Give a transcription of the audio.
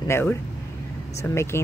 Node. So making